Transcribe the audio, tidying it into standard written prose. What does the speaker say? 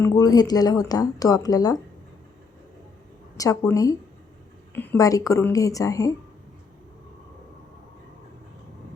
गूळ घेतलेला होता तो आपल्याला चाकूने बारीक करून घ्यायचा आहे.